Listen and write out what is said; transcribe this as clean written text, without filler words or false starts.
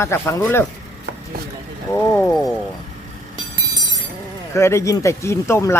จากฝั่งนู้นเร็ว โอ้ เคยได้ยินแต่จีนต้มล